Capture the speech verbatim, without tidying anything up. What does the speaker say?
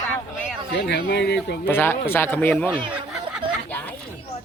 เขียนแถมไม่ได้จบ ภาษาภาษาเขมรมั้ง